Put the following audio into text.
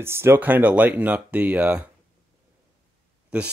It's still kind of lighting up the